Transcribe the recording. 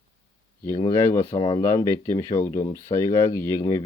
20'ler basamağından beklemiş olduğum sayılar 21.